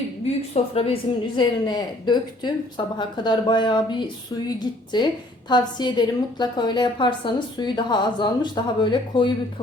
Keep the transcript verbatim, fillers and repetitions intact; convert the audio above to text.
Büyük sofra bezimin üzerine döktüm. Sabaha kadar bayağı bir suyu gitti. Tavsiye ederim, mutlaka öyle yaparsanız suyu daha azalmış, daha böyle koyu bir